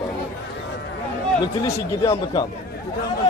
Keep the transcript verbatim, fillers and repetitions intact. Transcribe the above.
قلت ليش الجديان بكام؟